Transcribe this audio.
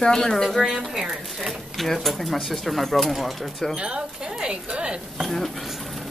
Meet the grandparents, right? Yep, I think my sister and my brother-in-law out there too. Okay, good. Yep.